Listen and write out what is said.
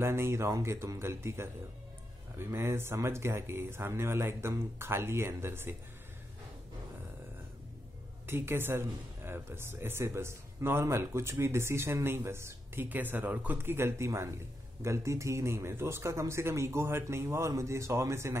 नहीं, रॉन्ग है, तुम गलती कर रहे हो। अभी मैं समझ गया कि सामने वाला एकदम खाली है अंदर से। ठीक है सर, बस ऐसे, बस नॉर्मल, कुछ भी डिसीजन नहीं, बस ठीक है सर, और खुद की गलती मान ली, गलती थी नहीं मैं, तो उसका कम से कम ईगो हर्ट नहीं हुआ और मुझे 100 में से।